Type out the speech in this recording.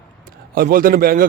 അതുപോലെ തന്നെ ബാങ്ക്.